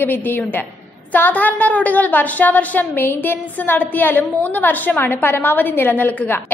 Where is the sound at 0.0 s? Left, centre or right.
Left.